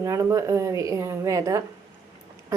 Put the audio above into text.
കാണുമ്പോൾ വേദ.